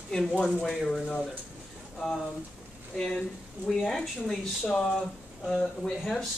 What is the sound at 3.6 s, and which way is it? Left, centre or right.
Speech, centre.